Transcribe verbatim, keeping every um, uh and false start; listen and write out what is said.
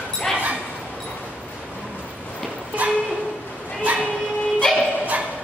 Yes. Ready.